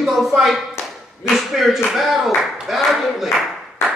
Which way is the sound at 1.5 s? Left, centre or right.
Centre.